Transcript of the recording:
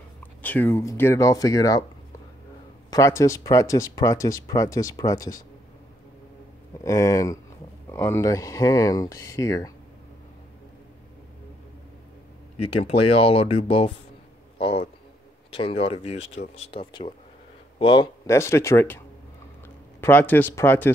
to get it all figured out. Practice, practice, practice, practice, practice. And on the hand here, you can play all or do both, or change all the views to stuff to it. Well, that's the trick. Practice, practice.